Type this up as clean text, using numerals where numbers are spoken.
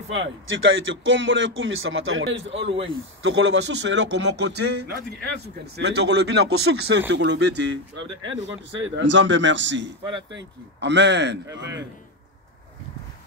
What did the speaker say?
Tika ete kombo na ekumisama ntango. Praised always. Tokoloba susu eloko moko te. Nothing else we can say. Me tokolobi na kosukisa oyo tokolobi ete So at the end, we're going to say that. Nzambe merci. Father, thank you. Amen. Amen.